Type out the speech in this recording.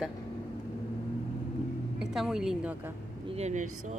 Está muy lindo acá. Miren el sol.